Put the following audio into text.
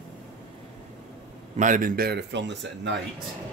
Might have been better to film this at night.